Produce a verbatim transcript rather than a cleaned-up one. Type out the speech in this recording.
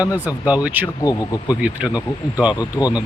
Завдали чергового повітряного удару дроном.